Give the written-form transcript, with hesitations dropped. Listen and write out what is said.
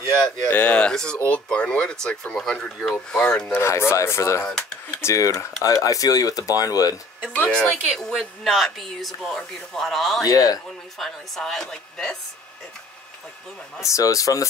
Yeah. This is old barnwood. It's like from a 100-year-old barn that our High five for the dude. I feel you with the barnwood. It looks like it would not be usable or beautiful at all. Yeah. And when we finally saw it like this, it like blew my mind. So it's from the